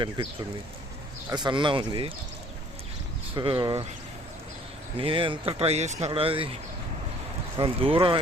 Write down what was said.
కనిపిస్తుంది, అది సన్న ఉంది. సో నేనే ఎంత ట్రై చేసినా కూడా అది దూరం.